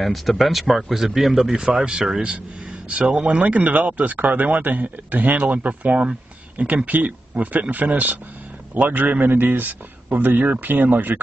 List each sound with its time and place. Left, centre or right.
0.0 s speech: centre
1.8 s speech: right
6.6 s speech: right